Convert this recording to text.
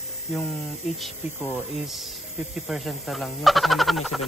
Yung HP ko is 50% na lang. Yung kasama ko may